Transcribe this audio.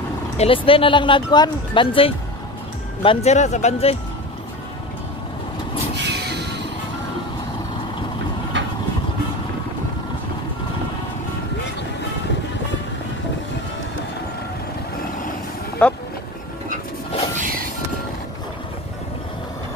LSD na lang nagkuan, Banjay. Banjay ra sa Banjay. Up.